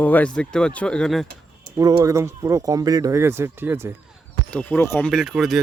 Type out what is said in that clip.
তো গাইস দেখতে পাচ্ছ এখানে পুরো একদম পুরো কমপ্লিট হয়ে গেছে, ঠিক আছে। তো পুরো কমপ্লিট করে দিয়ে।